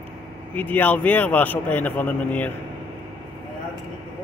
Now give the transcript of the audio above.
Ideaal weer was op een of andere manier.